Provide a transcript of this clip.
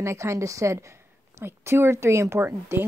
And I kind of said like 2 or 3 important things.